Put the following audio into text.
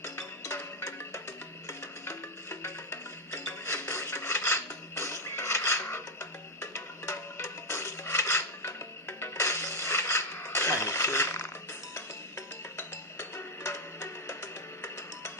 Mày chết.